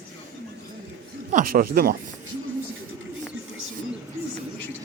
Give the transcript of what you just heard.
А що ж, йдемо.